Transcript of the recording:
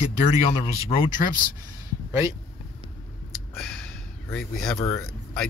Get dirty on those road trips, right? Right, we have our